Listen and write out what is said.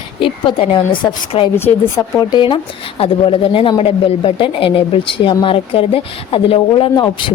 ഇപ്പോൾ തന്നെ ഒന്ന് സബ്സ്ക്രൈബ് ചെയ്ത് സപ്പോർട്ട് ചെയ്യണം. അതുപോലെ തന്നെ നമ്മുടെ bell button enable ചെയ്യാൻ മറക്കരുത്. അതിൽ ഓൾ എന്ന ഓപ്ഷൻ.